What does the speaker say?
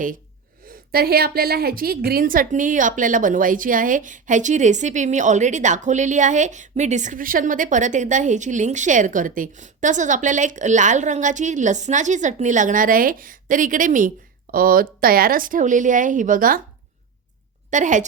तर हे आपल्याला ह्याची ग्रीन चटणी आपल्याला बनवायची आहे. ह्याची रेसिपी मी ऑलरेडी दाखवलेली आहे. मी डिस्क्रिप्शनमध्ये परत एकदा ह्याची लिंक शेअर करते. तसंच आपल्याला एक लाल रंगाची लसणाची चटणी लागणार आहे. तर इकडे मी तयारच ठेवलेली आहे, ही बघा. तर ह्याच्या